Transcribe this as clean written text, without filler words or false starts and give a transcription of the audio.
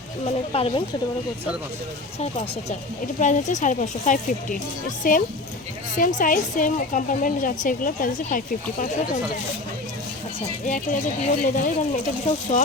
মানে পারবেন ছোটো বড়ো করতে। 550। 550। আচ্ছা, এটা প্রাইস হচ্ছে 550, 550। Same same size, same compartment যাচ্ছে এগুলো। প্রাইস হচ্ছে 550, 550। আচ্ছা, এই একটা যাচ্ছে পিওর লেদারের, কারণ এটা ভীষণ সফট।